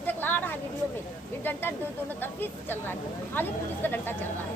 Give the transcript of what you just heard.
देख आ रहा है वीडियो में, ये डंडा दोनों तरफ ही चल रहा है, खाली पुलिस का डंडा चल रहा है।